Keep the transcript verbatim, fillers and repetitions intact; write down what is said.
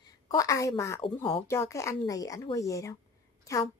Có ai mà ủng hộ cho cái anh này ảnh quay về đâu. Không.